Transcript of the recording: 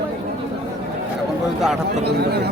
এখন পর্যন্ত 78 পর্যন্ত।